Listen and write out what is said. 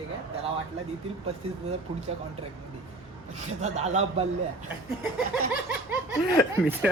त्याला वाटलं देतील 35,000 पुढच्या कॉन्ट्रॅक्ट मध्ये, पण त्याचा झाला बल्ल्या.